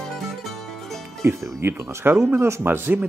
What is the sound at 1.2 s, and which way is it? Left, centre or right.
Speech, right.